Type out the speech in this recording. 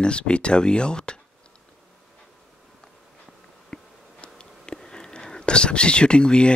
Minus beta V out. So substituting Vi